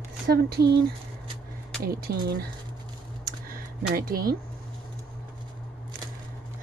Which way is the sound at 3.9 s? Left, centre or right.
Right.